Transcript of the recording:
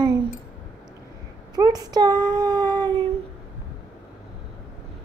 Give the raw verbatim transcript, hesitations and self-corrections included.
Fruits time.